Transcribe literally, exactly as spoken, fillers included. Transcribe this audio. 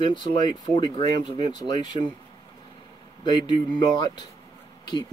Thinsulate, forty grams of insulation. They do not keep